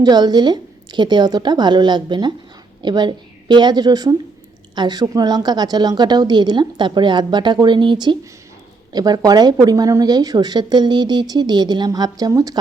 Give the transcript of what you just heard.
জল দিলে খেতে অতটা ভালো লাগবে না। এবার পেঁয়াজ, রসুন আর শুকনো লঙ্কা, কাঁচা লঙ্কাটাও দিয়ে দিলাম। তারপরে আধ বাটা করে নিয়েছি। এবার কড়াইয়ে পরিমাণ অনুযায়ী সর্ষের তেল দিয়ে দিয়েছি। দিয়ে দিলাম হাফ চামচ।